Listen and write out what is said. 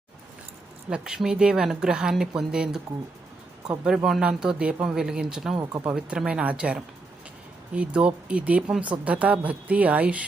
లక్ష్మీదేవి అనుగ్రహాన్ని పొందేందుకు కొబ్బరి బొండంతో దీపం వెలిగించడం ఒక పవిత్రమైన ఆచారం. ఈ దీపం శుద్ధత, భక్తి, ఆయుష్.